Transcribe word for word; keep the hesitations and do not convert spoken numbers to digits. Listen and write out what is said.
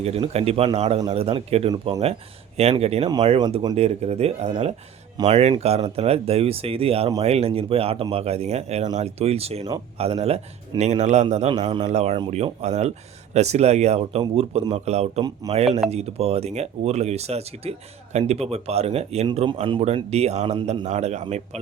கேட்டுன்னு கண்டிப்பாக நாடகம் நடக்குதான்னு கேட்டுன்னு போங்க. ஏன்னு கேட்டிங்கன்னா மழை வந்து கொண்டே இருக்கிறது. அதனால் மழையின் காரணத்தினால் தயவு செய்து யாரும் மழையில் நனைஞ்சின்னு போய் ஆட்டம் பார்க்காதீங்க. ஏன்னா நாளைக்கு தொழில் செய்யணும். அதனால் நீங்கள் நல்லா இருந்தால் தான் நாங்கள் நல்லா வாழ முடியும். அதனால் ரசிகர்களாகி ஆகட்டும், ஊர் பொதுமக்கள் ஆகட்டும், மழையில் நனைஞ்சிக்கிட்டு போகாதீங்க. ஊரில் விசாரிச்சுக்கிட்டு கண்டிப்பாக போய் பாருங்கள். என்றும் அன்புடன் டி ஆனந்தன் நாடக அமைப்பாளர்.